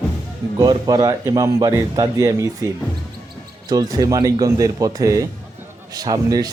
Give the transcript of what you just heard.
গড়পাড়া ইমামবাড়ির তাজিয়া মিছিল চলছে মানিকগঞ্জের পথে। সামনের।